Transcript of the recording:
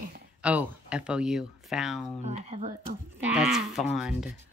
Oh, F-O-U, found. Oh, That's fond.